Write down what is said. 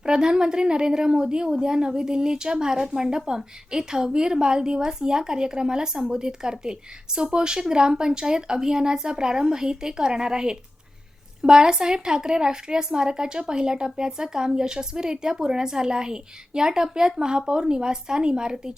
प्रधानमंत्री नरेंद्र मोदी उद्या नवी दिल्लीच्या भारत मंडपम इथं वीर बाल दिवस या कार्यक्रमाला संबोधित करतील. सुपोषित ग्रामपंचायत अभियानाचा प्रारंभही ते करणार आहेत. बाळासाहेब ठाकरे राष्ट्रीय स्मारकाच्या पहिल्या टप्प्याचं काम यशस्वीरित्या पूर्ण झालं आहे. या टप्प्यात महापौर निवासस्थान इमारतीच्या.